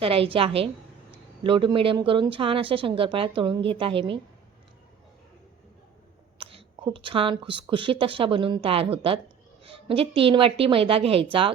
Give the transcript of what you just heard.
करायची आहे. Low to medium करून छान अशा शंकरपाळ्या तळून घेत आहे मी. खूप छान खुसखुशीत अशा बनवून तयार होतात. म्हणजे 3 वाटी मैदा घ्यायचा.